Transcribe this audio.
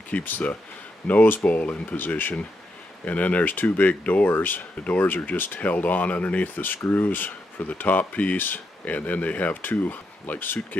Keeps the nosebowl in position. And then there's two big doors. The doors are just held on underneath the screws for the top piece, and then they have two like suitcase.